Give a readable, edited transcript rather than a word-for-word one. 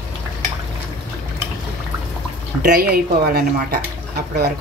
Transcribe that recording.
Dry అయిపోవాలన్నమాట. అప్పటి వరకు.